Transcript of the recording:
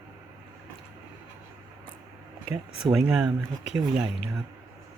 แกะสวยงามนะครับเขี้ยวใหญ่นะครับ